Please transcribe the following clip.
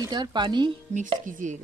Litre पानी mix कीजिएगा।